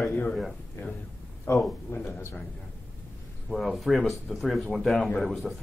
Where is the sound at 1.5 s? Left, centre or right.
Left.